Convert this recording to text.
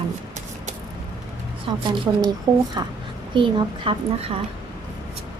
ชาวกันย์คนมีคู่ค่ะ Queen of Cup นะคะ